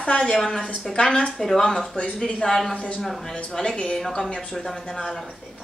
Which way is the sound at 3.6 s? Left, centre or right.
Left.